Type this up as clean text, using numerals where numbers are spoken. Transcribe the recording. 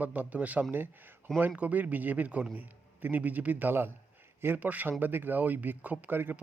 মাধ্যমের সামনে, হুমায়ুন কবির বিজেপির কর্মী, তিনি বিজেপির দালাল। এরপর সাংবাদিকরা ওই বিক্ষোভকারীকে।